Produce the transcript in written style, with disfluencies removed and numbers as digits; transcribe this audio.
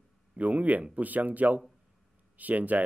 永远不相交。现在。